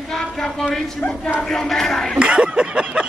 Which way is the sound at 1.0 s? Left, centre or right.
Left.